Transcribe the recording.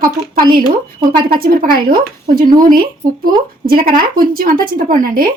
Cup పల్లీలు, ఒక 10 పచ్చిమిరపకాయలు, కొంచెం నూనె, ఉప్పు, జీలకర్ర, కొంచెం అంతా చింతపండు అండి.